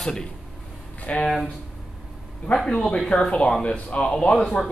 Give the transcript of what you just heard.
And you have to be a little bit careful on this. A lot of this work